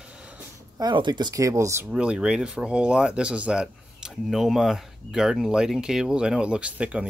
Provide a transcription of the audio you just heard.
I don't think this cable is really rated for a whole lot. This is that Noma garden lighting cables. I know it looks thick on the